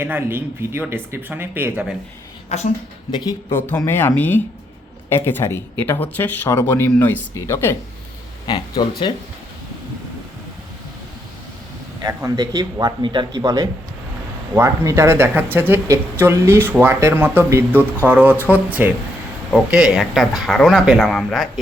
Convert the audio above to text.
কেনার link video ডেসক্রিপশনে পেয়ে যাবেন। আসুন দেখি, প্রথমে আমি একে ছাড়ি, এটা হচ্ছে সর্বনিম্ন স্পিড। ওকে, হ্যাঁ চলছে। এখন দেখি ওয়াট মিটার কি বলে। ওয়াট মিটারে দেখাচ্ছে যে 41 ওয়াটের মতো বিদ্যুৎ খরচ হচ্ছে। ওকে, একটা ধারণা পেলাম আমরা।